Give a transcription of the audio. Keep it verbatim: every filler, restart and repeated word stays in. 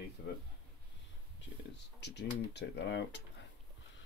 Of it, which is, take that out.